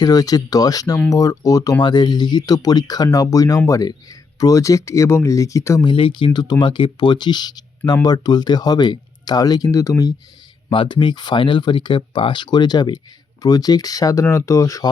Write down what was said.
রয়েছে 10 নম্বর ও তোমাদের লিখিত পরীক্ষা 90 নম্বরের। প্রজেক্ট এবং লিখিত মিলেই কিন্তু তোমাকে 25 নম্বর তুলতে হবে, তাহলে কিন্তু তুমি মাধ্যমিক ফাইনাল পরীক্ষায় পাশ করে যাবে। প্রজেক্ট সাধারণত।